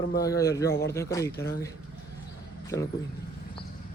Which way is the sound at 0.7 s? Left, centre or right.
Left.